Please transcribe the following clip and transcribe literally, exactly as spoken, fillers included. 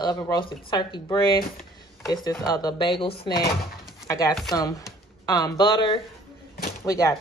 Oven roasted turkey breast. This is other bagel snack. I got some um, butter. We got